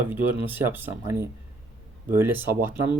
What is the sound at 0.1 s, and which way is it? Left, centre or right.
Speech, centre.